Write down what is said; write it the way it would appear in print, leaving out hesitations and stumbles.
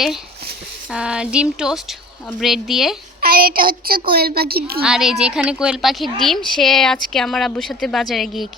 ডিম toast bread দিয়ে। আর এটা হচ্ছে কোয়েল পাখির ডিম। আর এই যে এখানে কোয়েল পাখির ডিম, সে আজকে আমার আব্বুর সাথে বাজারে গিয়ে।